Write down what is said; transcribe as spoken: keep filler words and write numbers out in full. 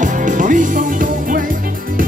Please don't go away.